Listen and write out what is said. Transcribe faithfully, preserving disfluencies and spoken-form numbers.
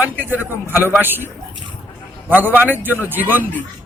ভগবানকে যেরকম ভালোবাসি, ভগবানের জন্য জীবন দিই।